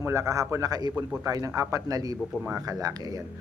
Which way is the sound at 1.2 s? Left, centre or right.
Right.